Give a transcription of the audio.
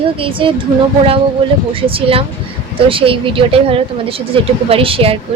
হোক, এই যে ধুনো পোড়াবো বলে বসেছিলাম, তো সেই ভিডিওটাই ভালো তোমাদের সাথে যেটুকু পারি শেয়ার করি।